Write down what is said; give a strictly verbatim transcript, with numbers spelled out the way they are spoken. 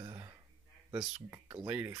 Uh, this lady.